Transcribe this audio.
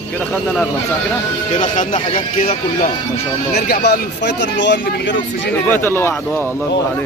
كده خدنا الأغلب صح كده؟ كده خدنا حاجات كده كلها. ما شاء الله. نرجع بقى لل fighter اللي هو اللي من غير أكسجين. ال fighter لوحده. الله أكبر عليك.